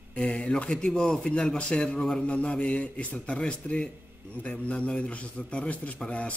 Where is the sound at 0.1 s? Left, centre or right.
Left.